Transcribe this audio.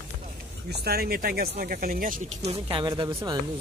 100 talik metanga установка qilingan, ikki ko'zing kamerada bo'lsa, mana.